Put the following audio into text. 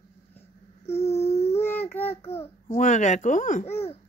उहाँ गएको। उहाँ गएको?